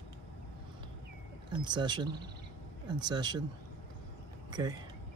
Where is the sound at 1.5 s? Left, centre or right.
Centre.